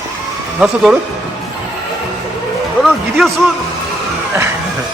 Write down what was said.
Nasıl Doruk? Doruk gidiyorsun.